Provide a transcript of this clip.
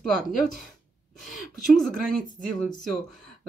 Ладно, я вот... Почему за границей делают все?